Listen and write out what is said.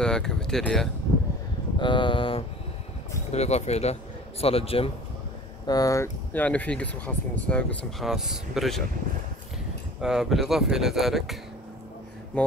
كافيتيريا، بالإضافة إلى صالة جيم. يعني في قسم خاص للنساء وقسم خاص بالرجال. بالإضافة إلى ذلك.